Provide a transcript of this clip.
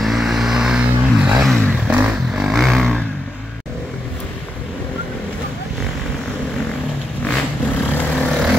(no speech)